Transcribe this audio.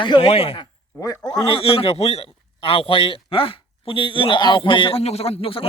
โอ้ย โอ้ย เอา ผู้ใหญ่อึ้งกับผู้อ่าวข่อย ฮะ ผู้ใหญ่อึ้งกับอ่าวข่อย ยกซะก่อน ยกซะก่อน ยกซะก่อน